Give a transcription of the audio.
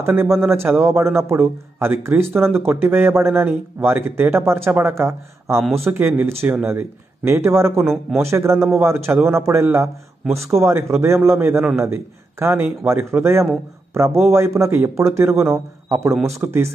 పాత నిబంధన చదవబడినప్పుడు అది క్రీస్తునందు కొట్టివేయబడినని వారికి తేటపరచబడక ఆ ముసుకే నిలిచి ఉన్నది. నేటి వరకును మోషే గ్రంథము వారు చదువునప్పుడెల్లా ముసుగు వారి హృదయంలో మీదనున్నది. కానీ వారి హృదయము ప్రభువు వైపునకు ఎప్పుడు తిరుగునో అప్పుడు ముసుగు తీసి.